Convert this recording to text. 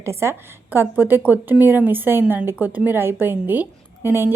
పెట్టేసా. కాకపోతే కొత్తిమీర మిస్ అయిందండి, కొత్తిమీర అయిపోయింది. నేను ఏం